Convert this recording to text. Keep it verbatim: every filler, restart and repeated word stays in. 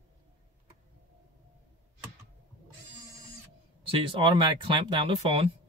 See, it's automatic clamp down the phone.